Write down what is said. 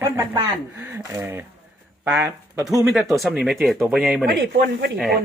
คนบ้าน เออ ปลาทูมีแต่ตัวซ้ำนี่ไหมเจตัวบ่ใหญ่มื้อนี้ พอดีปนพอดีปน